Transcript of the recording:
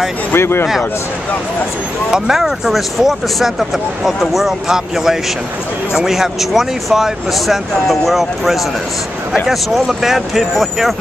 We agree on drugs. America is 4% of the world population, and we have 25% of the world prisoners. I guess all the bad people here.